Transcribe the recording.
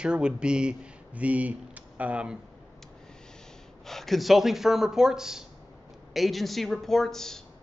Would be the consulting firm reports, agency reports,